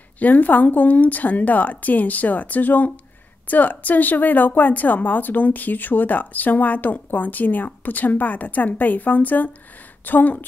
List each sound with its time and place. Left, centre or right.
0.2 s a woman's voice: left